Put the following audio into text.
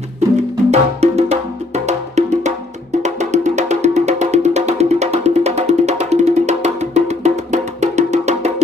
(no speech)